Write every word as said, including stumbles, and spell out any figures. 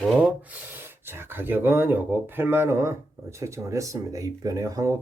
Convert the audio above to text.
자, 가격은 요거 팔만 원 책정을 했습니다. 입변에 황호.